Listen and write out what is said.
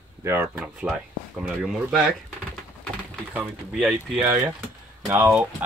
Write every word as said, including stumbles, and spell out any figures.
The airplane fly. Coming a little more back. We come into V I P area. Now.